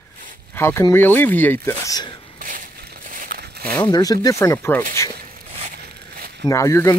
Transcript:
How can we alleviate this? Well, there's a different approach. Now you're going